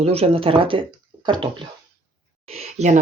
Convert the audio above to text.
Буду вже натирати картоплю. Я